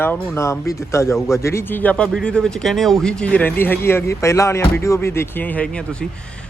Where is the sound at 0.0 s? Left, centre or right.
Centre.